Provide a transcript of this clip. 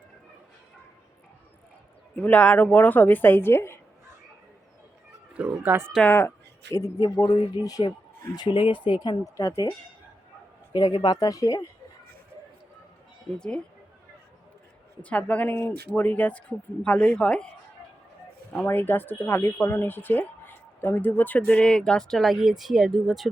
এগুলো আরও বড় হবে সাইজে। তো গাছটা এদিক দিয়ে বড়ই সে ঝুলে গেছে এখানটাতে, এর আগে বাতাসে। এই যে ছাদ বাগানে বড়ি গাছ খুব ভালোই হয়। আমার এই গাছটাতে ভালোই ফলন এসেছে। তো আমি 2 বছর ধরে গাছটা লাগিয়েছি আর 2 বছর।